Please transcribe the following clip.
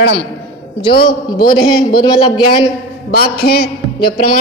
जो बोध हैं, बोध मतलब ज्ञान, वाक्य हैं जो प्रमाण।